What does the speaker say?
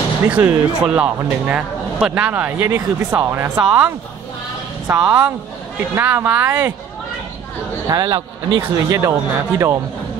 นี่คือคนหล่อคนหนึ่งนะ เปิดหน้าหน่อยเฮียนี่คือพี่สองนะสอง สองปิดหน้าไหม นะแล้วเรานี่คือเฮียโดมนะพี่โดม